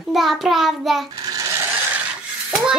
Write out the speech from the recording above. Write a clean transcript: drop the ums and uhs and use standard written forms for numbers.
Да, правда. Ой.